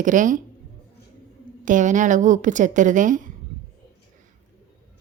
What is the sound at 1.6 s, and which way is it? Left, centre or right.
A woman's voice, right.